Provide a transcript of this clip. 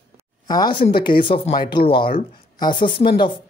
As in the case of mitral valve, assessment of